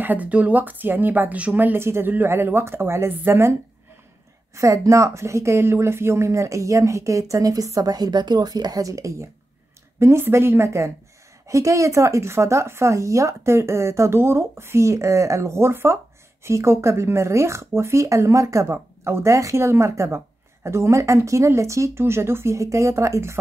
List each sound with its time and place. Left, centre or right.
0.0 s a woman's voice: right
4.6 s speech: right